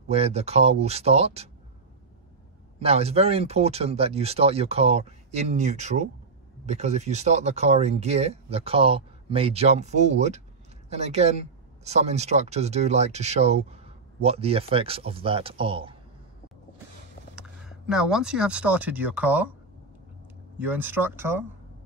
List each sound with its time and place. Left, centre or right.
0.1 s speech: centre
2.8 s speech: centre
17.4 s speech: centre
20.5 s speech: centre